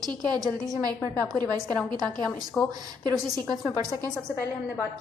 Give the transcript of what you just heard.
ठीक है, जल्दी से मैं एक मिनट में आपको रिवाइज़ कराऊंगी ताकि हम इसको फिर उसी सीक्वेंस में पढ़ सकें। सबसे पहले हमने बात की।